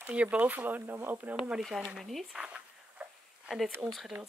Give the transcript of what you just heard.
En hierboven wonen dan mijn opa en oma, maar die zijn er nu niet. En dit is ons gedeelte.